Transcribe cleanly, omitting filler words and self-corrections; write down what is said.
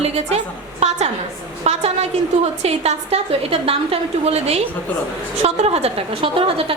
লেগেছে 5 আনা, 5 আনা কিন্তু হচ্ছে এই তাজটা। তো এটার দামটা আমি একটু বলে দেই, 17,000 টাকা। 17,000 টাকা।